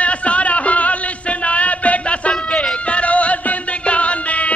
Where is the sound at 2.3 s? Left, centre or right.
Centre.